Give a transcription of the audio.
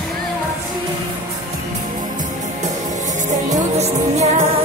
Что любишь меня.